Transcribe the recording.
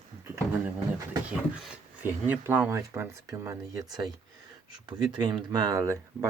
Тут у мене вони в такі фігні плавають. В принципі, у мене є цей, що повітря їм дме, але